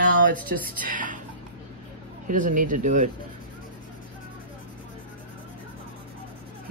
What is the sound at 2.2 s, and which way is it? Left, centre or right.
Speech, right.